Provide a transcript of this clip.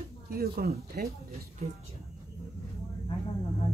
You're gonna take this picture. I don't know how.